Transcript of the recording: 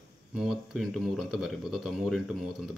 30 into 3 ಅಂತ ಬರಿಬೋದು ಅಥವಾ 3 ಇಂಟು 30 ಅಂತ.